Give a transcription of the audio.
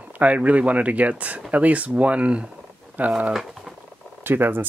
I really wanted to get at least one 2000.